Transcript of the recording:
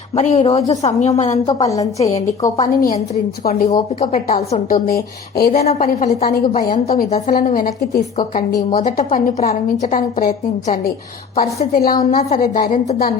మరియు ఈ రోజు సంయమనంతో పనులను చేయండి. కోపాన్ని నియంత్రించుకోండి. ఓపిక పెట్టాల్సి ఉంటుంది. ఏదైనా పని ఫలితానికి భయంతో మీ దశలను వెనక్కి తీసుకోకండి. మొదట పని ప్రారంభించడానికి ప్రయత్నించండి. పరిస్థితి ఎలా ఉన్నా సరే ధైర్యంతో దాన్ని